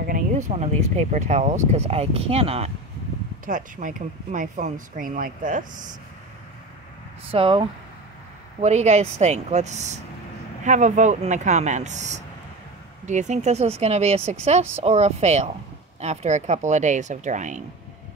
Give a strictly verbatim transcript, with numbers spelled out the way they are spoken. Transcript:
We're gonna use one of these paper towels 'cause I cannot touch my, my phone screen like this. So, what do you guys think? Let's have a vote in the comments. Do you think this is gonna be a success or a fail after a couple of days of drying?